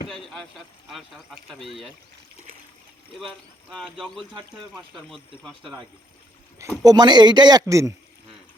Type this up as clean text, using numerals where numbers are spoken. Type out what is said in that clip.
প্রায় 8টা বেজে যায়। এবার জঙ্গল ছাড়তে হবে 5টার মধ্যে, 5টার আগে। ও মানে এইটাই একদিন? হ্যাঁ।